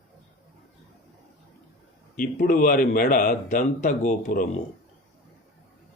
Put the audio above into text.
ఇప్పుడు వారి మెడ దంతగోపురము.